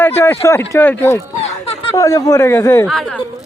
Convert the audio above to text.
Wait wait wait wait wait, ও যে পড়ে গেছে।